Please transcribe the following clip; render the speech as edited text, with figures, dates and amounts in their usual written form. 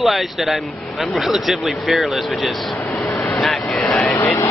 Realize that I'm relatively fearless, which is not good.